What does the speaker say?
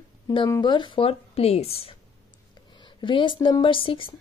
Number for place. Race number 6.